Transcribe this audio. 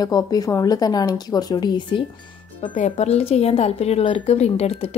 Copy ഫോണിൽ തന്നെയാണ് എനിക്ക് കുറച്ചുകൂടി ഈസി. അപ്പോൾ പേപ്പറിൽ ചെയ്യാൻ താല്പര്യമുള്ളവർക്ക് പ്രിന്റ് എടുത്തിട്ട്.